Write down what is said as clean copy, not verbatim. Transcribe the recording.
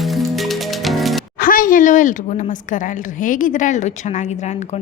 Hi, hello, ಎಲ್ರಿಗೂ ನಮಸ್ಕಾರ. ಎಲ್ಲರೂ ಹೇಗಿದ್ದೀರಾ? ಎಲ್ಲರೂ ಚೆನ್ನಾಗಿದ್ದೀರಾ ಅಂದ್ಕೊಂಡು.